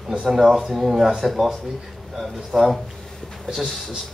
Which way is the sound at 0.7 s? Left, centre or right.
Centre.